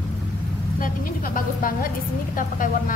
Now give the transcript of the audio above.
Sletingnya juga bagus banget. Di sini kita pakai warna